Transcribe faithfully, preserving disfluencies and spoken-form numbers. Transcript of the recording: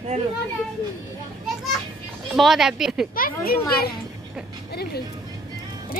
बहुत हैप्पी।